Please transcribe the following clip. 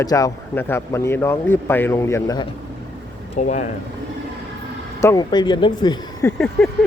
เจ้านะครับ วันนี้น้องรีบไปโรงเรียนนะฮะ เพราะว่า ต้องไปเรียนหนังสือ